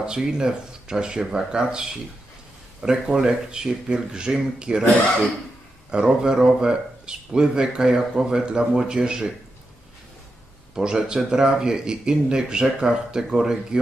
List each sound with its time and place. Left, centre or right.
0.0 s speech: centre
5.9 s speech: centre
10.7 s speech: centre